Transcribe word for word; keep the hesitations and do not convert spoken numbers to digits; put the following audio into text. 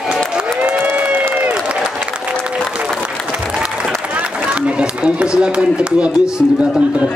Terima kasih. Kami persilakan Ketua B I S untuk datang ke depan.